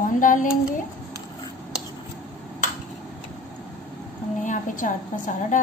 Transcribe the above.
डाल लेंगे। हमने यहाँ पे चाट मसाला डाल।